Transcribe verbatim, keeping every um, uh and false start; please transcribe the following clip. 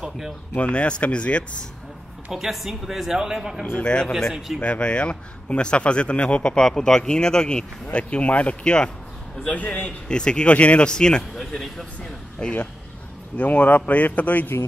Qualquer um. Bonés, camisetas. Qualquer cinco, dez reais leva uma camiseta da F S leva, leva, antiga. Leva ela. Começar a fazer também roupa para o doguinho, né, doguinho? Tá aqui o Mário aqui, ó. Mas é o gerente. Esse aqui que é o gerente da oficina. Esse é o gerente da oficina. Aí, ó. Deu moral pra ele, fica doidinho.